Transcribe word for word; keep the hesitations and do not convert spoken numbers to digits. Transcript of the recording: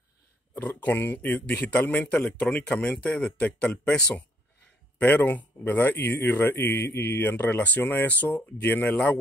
Con, digitalmente, electrónicamente detecta el peso, pero, ¿verdad? Y, y, y, y en relación a eso llena el agua.